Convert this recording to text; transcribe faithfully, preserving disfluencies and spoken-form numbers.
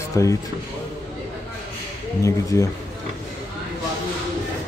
Стоит нигде.